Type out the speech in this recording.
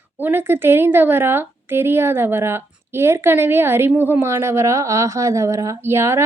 உனக்கு தெரிந்தவரா தெரியாதவரா, ஏற்கனவே அறிமுகமானவரா ஆகாதவரா, யாரா?